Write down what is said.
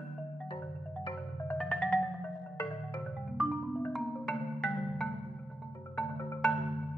(no speech)